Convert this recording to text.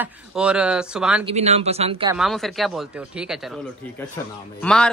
और सुबहान की भी नाम पसंद का है। मामू फिर क्या बोलते हो? ठीक है चलो। चलो ठीक है, अच्छा नाम है। मार।